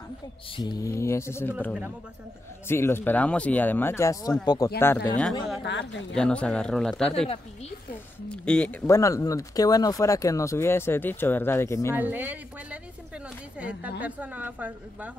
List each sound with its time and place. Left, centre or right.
0.6 s speech: centre
1.6 s speech: centre
5.6 s speech: left
6.1 s speech: centre
8.3 s speech: centre
11.9 s a woman's voice: centre
13.6 s a woman's voice: centre